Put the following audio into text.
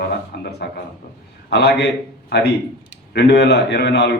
ద్వారా అందరి సహకారంతో. అలాగే అది 2024.